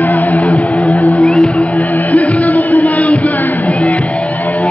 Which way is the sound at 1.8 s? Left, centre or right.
Left.